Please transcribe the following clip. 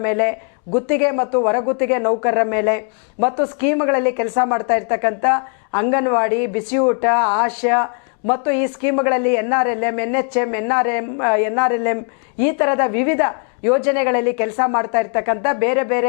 ಮೇಲೆ, ಗುತ್ತಿಗೆ ಮತ್ತು ಹೊರಗುತ್ತಿಗೆ ನೌಕರರ ಮೇಲೆ ಮತ್ತು ಸ್ಕೀಮ್ಗಳಲ್ಲಿ ಕೆಲಸ ಮಾಡ್ತಾ ಇರ್ತಕ್ಕಂಥ ಅಂಗನವಾಡಿ, ಬಿಸಿಯೂಟ, ಆಶಾ ಮತ್ತು ಈ ಸ್ಕೀಮ್ಗಳಲ್ಲಿ NRLM, NHM, NRM, NRLM ಈ ಥರದ ವಿವಿಧ ಯೋಜನೆಗಳಲ್ಲಿ ಕೆಲಸ ಮಾಡ್ತಾ ಇರ್ತಕ್ಕಂಥ ಬೇರೆ ಬೇರೆ.